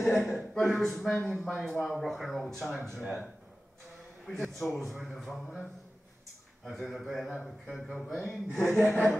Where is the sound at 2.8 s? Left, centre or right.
Right.